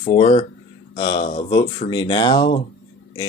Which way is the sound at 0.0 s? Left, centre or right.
Left.